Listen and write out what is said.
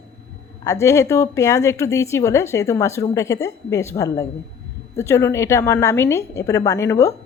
আর যেহেতু পেঁয়াজ একটু দিয়েছি বলে সেহেতু মাশরুমটা খেতে বেশ ভালো লাগবে। তো চলুন এটা আমার নামিয়ে নিই, এরপরে বানিয়ে নেবো।